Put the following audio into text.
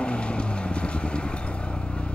(no speech)